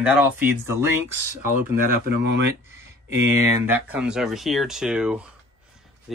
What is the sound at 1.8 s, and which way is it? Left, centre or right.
Speech, right.